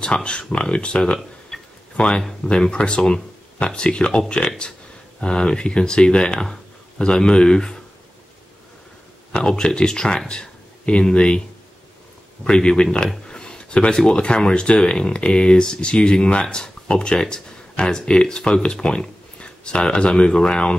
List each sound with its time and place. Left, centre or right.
0.0 s speech: centre
1.5 s tick-tock: centre
2.0 s speech: centre
9.3 s speech: centre
12.4 s speech: centre